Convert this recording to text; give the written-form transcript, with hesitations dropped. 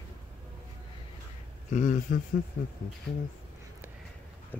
The